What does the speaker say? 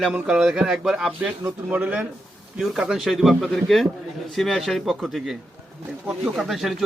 Lemon colour দেখেন, একবার update নতুন মডেলের পিওর কাতান শাড়ি দিব আপনাদেরকে সিমিয়া শাড়ির পক্ষ থেকে। কত কাতান শাড়ি।